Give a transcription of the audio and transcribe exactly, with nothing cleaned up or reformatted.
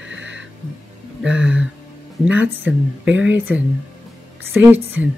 uh, nuts and berries and seeds and.